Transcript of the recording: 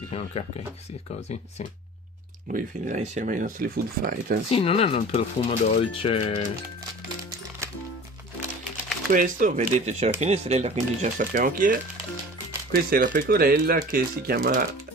Si chiamano cupcake, sì, così, sì. Lui finirà insieme ai nostri Food Fighter. Sì, non hanno il profumo dolce. Questo, vedete, c'è la finestrella, quindi già sappiamo chi è. Questa è la pecorella che si chiama